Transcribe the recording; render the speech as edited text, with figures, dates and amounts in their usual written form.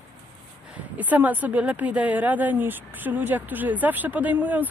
I sama sobie lepiej daję radę niż przy ludziach, którzy zawsze podejmują.